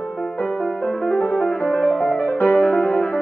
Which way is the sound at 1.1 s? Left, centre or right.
Left.